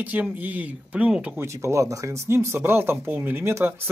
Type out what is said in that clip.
И плюнул такой, типа, ладно, хрен с ним, собрал там полмиллиметра.